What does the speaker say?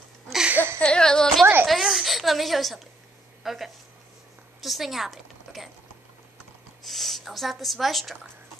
What? Let me show you something. Okay. This thing happened. Okay. I was at this restaurant.